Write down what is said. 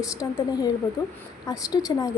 Best ಅಂತಲೇ ಹೇಳ್ಬೋದು, ಅಷ್ಟು ಚೆನ್ನಾಗಿ.